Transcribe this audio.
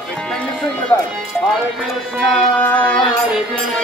Can you sing with us? Hare Krishna, Hare Krishna.